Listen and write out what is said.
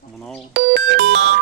Мынау.